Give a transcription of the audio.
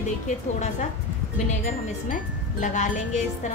देखिए थोड़ा सा विनेगर हम इसमें लगा लेंगे इस तरह।